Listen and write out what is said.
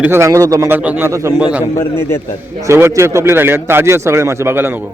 150 सांगत होतो मगासपासून, आता 100 सांगतो. 100ने देतात. शेवटची एक टोपली राहिली आणि ताजी आहेत सगळे मासे, बघायला नको.